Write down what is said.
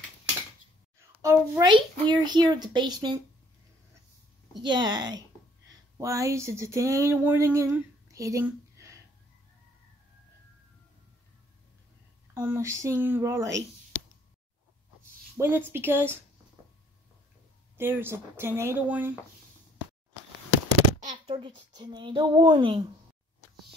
Alright, we're here at the basement. Yeah. Why is the tornado warning in hitting? Almost seeing Raleigh. Well, it's because there's a tornado warning. After the tornado warning.